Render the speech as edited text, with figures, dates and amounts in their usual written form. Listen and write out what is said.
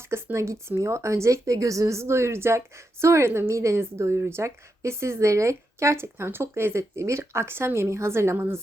Başkasına gitmiyor. Öncelikle gözünüzü doyuracak, sonra da midenizi doyuracak ve sizlere gerçekten çok lezzetli bir akşam yemeği hazırlamanızı